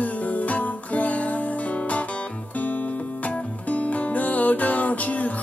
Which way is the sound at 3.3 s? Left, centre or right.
Left.